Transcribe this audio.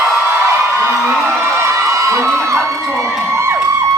วันนี้ครับคุณผู้ชม